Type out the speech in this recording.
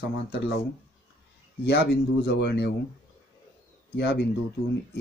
समांतर लावून या बिंदूजवळ नेऊन या बिंदूतून.